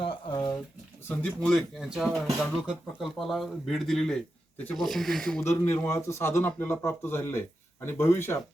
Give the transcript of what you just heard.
संदीप मुळेक यांच्या गांडूळ खत प्रकल्पाला भेट दिलेली आहे. त्याच्यापासून त्यांचे उदरनिर्वाहाचं साधन आपल्याला प्राप्त झालेलं आहे आणि भविष्यात.